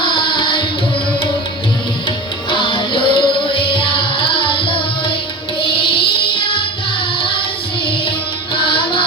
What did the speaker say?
মুক্তি। আলোয় আলোয় এই আকাশে।